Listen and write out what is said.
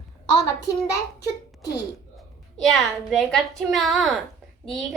어, 나 T인데? QT. 야, 내가 T면 네가.